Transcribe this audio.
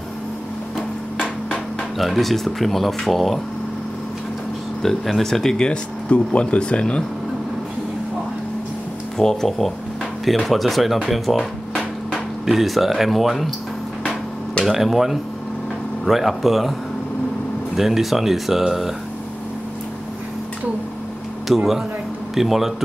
This is the premolar 4. The anesthetic gas, 2 1%. PM4. 4, 4, 4. PM4, just write down PM4. This is M1. Write down M1. Right upper. Then this one is 2. 2. Premolar.